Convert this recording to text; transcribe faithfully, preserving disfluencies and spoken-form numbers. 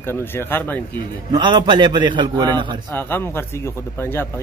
کرنل شیرخان باندې کېږي. نو هغه پلې په دې خلکو ولې نه خرڅ؟ هغه هم خرڅېږي، خو د پنجاب.